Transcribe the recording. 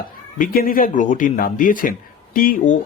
বিজ্ঞানীরা গ্রহটির নাম দিয়েছেন TOI।